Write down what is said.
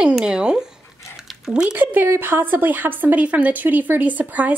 New. We could very possibly have somebody from the Tutti Frutti Surprise